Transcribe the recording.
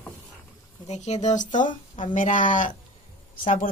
देखिए दोस्तों, अब मेरा साबुदाना।